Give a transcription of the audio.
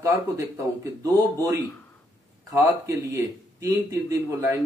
Car को देखता हूँ कि 2 बोरी खाद के लिए 3-3 दिन वो लाइन।